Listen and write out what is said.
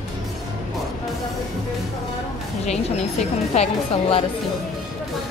Gente, eu nem sei como pega um celular assim.